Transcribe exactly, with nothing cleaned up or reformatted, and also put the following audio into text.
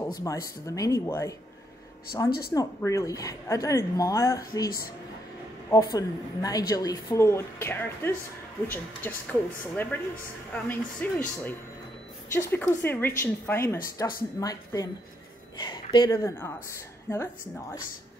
Most of them anyway. So I'm just not really, I don't admire these often majorly flawed characters, which are just called celebrities. I mean, seriously, just because they're rich and famous doesn't make them better than us. Now that's nice.